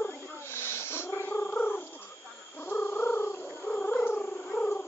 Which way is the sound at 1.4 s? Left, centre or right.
Centre.